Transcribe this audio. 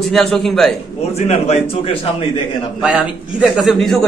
Original শৌখিন ভাই? Original ভাই, চোখের সামনেই দেখেন আপনি। ভাই আমি কি দেখতেছি নিজেও।